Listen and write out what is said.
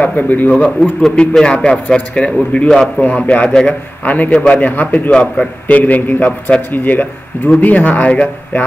आपका वीडियो होगा उस टॉपिक पे यहाँ पे आप सर्च करें, वो वीडियो आपको वहाँ पे आ जाएगा। आने के बाद यहाँ पे जो आपका टैग रैंकिंग आप सर्च कीजिएगा, जो भी यहाँ आएगा यहाँ।